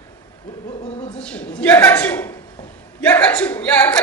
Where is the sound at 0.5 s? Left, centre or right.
Left.